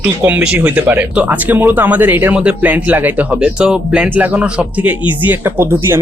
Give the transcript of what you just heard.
একটু কম বেশি হইতে পারে। তো আজকে মূলত আমাদের এটার মধ্যে প্ল্যান্ট লাগাইতে হবে। তো প্ল্যান্ট লাগানোর সব থেকে ইজি একটা পদ্ধতি আমি